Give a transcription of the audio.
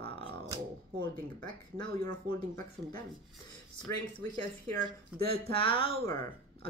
Wow, holding back. Now you're holding back from them. Strength, we have here the Tower.